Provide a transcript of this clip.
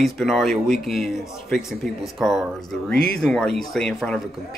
You spend all your weekends fixing people's cars. The reason why you stay in front of a computer.